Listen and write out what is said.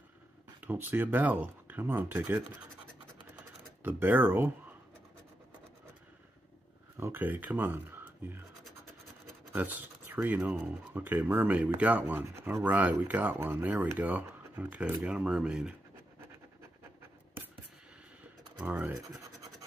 Don't see a bell. Come on, ticket. The barrel. Okay, come on. Yeah. That's 3-0. Okay, mermaid. We got one. All right, we got one. There we go. Okay, we got a mermaid. All right.